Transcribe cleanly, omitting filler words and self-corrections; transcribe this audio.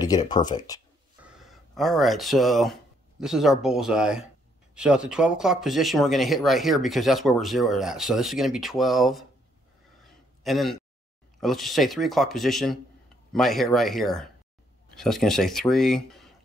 To get it perfect. All right, so this is our bullseye. So at the 12 o'clock position, we're going to hit right here because that's where we're zeroed at. So this is going to be 12. And then let's just say 3 o'clock position might hit right here. So that's going to say 3.